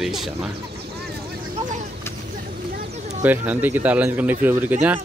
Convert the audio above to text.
Di sana. Oke, nanti kita lanjutkan di video berikutnya.